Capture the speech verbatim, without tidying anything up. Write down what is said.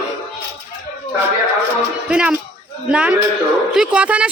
তুই নাম নাম তুই কথা না।